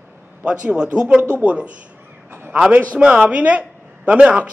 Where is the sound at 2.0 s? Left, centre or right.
Right.